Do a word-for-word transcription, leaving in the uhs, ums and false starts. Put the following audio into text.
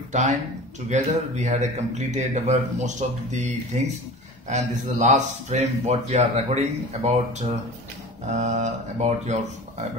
Time together. We had a completed our most of the things, and this is the last frame what we are recording about uh, uh, about your.